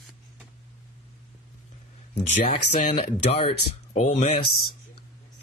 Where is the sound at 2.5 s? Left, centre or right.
Left.